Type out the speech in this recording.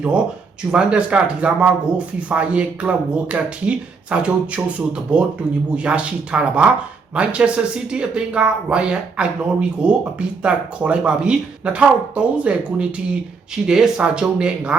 တော့ Juventus ကဒီကစားသမားကို FIFA ရဲ့ Club World Cup ထိစာချုပ်ချုပ်ဆိုသဘောတူညီမှုရရှိထားတာပါ။ Manchester City အသင်းက Ryan Aït-Nouri ကိုအပြီးသတ်ခေါ်လိုက်ပါပြီ။2030ခုနှစ်ထိရှိတဲ့စာချုပ်နဲ့